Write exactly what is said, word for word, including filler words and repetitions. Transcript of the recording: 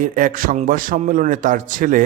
এক সংবাদ সম্মেলনে তার ছেলে।